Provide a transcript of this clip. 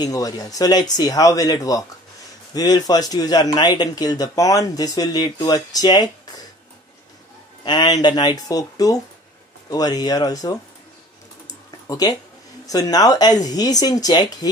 King over here. So let's see how will it work. We will first use our knight and kill the pawn. This will lead to a check and a knight fork 2 over here also. Okay, so now as he's in check, he